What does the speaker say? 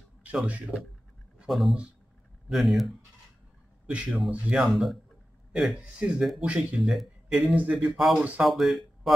Çalışıyor. Fanımız dönüyor. Işığımız yandı. Evet, siz de bu şekilde elinizde bir power supply.